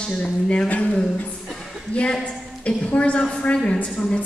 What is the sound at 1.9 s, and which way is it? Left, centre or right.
A woman's voice, left.